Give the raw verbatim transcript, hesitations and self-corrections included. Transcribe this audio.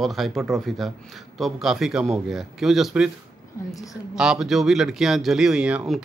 बहुत हाइपरट्रॉफी था, तो अब काफ़ी कम हो गया है। क्यों जसप्रीत? हाँ जी सर। आप जो भी लड़कियां जली हुई हैं उन।